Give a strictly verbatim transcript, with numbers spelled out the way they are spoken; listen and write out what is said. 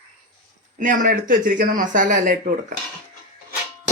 ഇനി നമ്മൾ എടുത്തു വെച്ചിരിക്കുന്ന മസാല എല്ലാം ഇട്ട് കൊടുക്കാം.